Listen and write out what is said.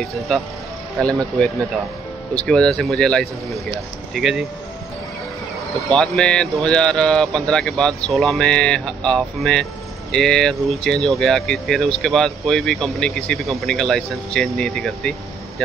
Licence था, पहले मैं कुवैत में था, तो उसकी वजह से मुझे लाइसेंस मिल गया, ठीक है जी। तो बाद में 2015 के बाद 16 में हाफ में ये रूल चेंज हो गया कि फिर उसके बाद कोई भी कंपनी किसी भी कंपनी का लाइसेंस चेंज नहीं थी करती।